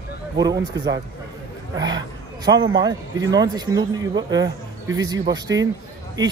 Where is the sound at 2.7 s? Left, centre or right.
Centre.